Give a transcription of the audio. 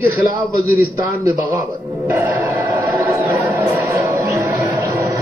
के खिलाफ वजीरिस्तान में बगावत।